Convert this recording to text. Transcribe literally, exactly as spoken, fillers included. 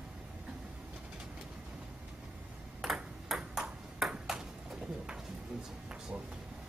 Slow.